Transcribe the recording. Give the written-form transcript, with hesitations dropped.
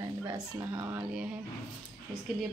बस नहा लिए हैं, इसके लिए।